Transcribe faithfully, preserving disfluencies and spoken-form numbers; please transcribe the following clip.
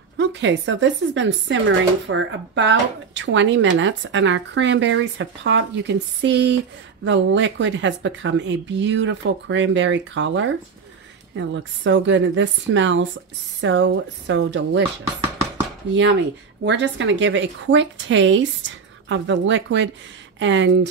Okay, so this has been simmering for about twenty minutes and our cranberries have popped. You can see the liquid has become a beautiful cranberry color. It looks so good, and this smells so, so delicious. Yummy. We're just gonna give a quick taste of the liquid and